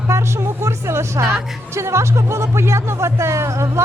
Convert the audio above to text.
Першому курсі лише. Так. Чи не важко було поєднувати